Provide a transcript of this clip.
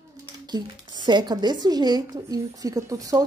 Que seca desse jeito e fica tudo soltinho.